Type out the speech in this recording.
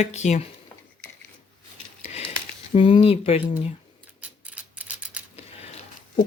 Такі ніпельні. У